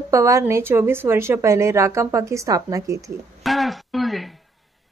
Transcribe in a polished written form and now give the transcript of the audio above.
पवार ने 24 वर्ष पहले राकांपा की स्थापना की थी। महाराष्ट्रामध्ये.